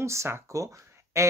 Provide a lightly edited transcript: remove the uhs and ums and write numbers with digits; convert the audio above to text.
Un sacco. È